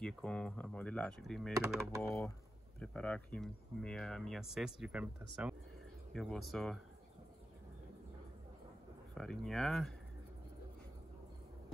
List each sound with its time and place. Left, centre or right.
0.0 s speech: centre
9.1 s speech: centre